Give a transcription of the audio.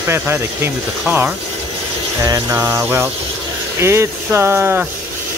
Spare tire that came with the car, and well, it's